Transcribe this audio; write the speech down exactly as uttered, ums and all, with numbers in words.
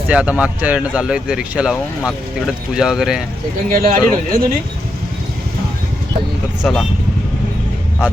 ते आता मागच्या साईडनं चाललोय, तिथे रिक्षा लावू, माग तिकडेच पूजा वगैरे करू. तर चला.